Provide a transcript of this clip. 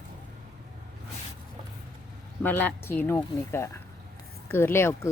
มะระขี้นกนี่ก็เกิดแล้วเกิ